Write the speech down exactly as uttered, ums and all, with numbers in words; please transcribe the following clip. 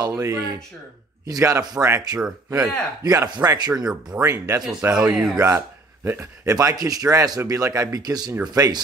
Fracture. He's got a fracture. Yeah. You got a fracture in your brain. That's what the hell you got. If I kissed your ass, it would be like I'd be kissing your face.